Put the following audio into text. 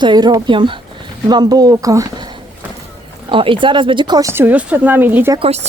Tutaj robią w bambuko. O, i zaraz będzie kościół, już przed nami Livia kościół.